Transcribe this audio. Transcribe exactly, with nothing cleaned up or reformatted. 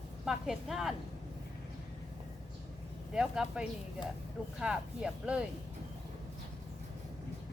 มักเฮ็ดงาน เดี๋ยวกลับไปนี่ก็ลูกค้าเพียบเลย